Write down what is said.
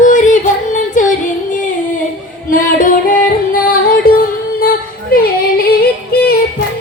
വർണ്ണം ചൊരിഞ്ഞ് നടുണർന്നാടുന്ന വേളിക്ക്.